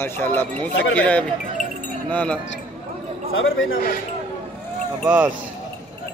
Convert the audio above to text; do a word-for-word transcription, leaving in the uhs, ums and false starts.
माशाअल्लाह मुंह से खीरा है ना ना साबर भाई नाम अब्बास।